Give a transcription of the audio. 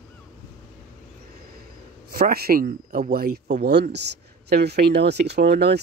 Thrashing away for once. 73964 9.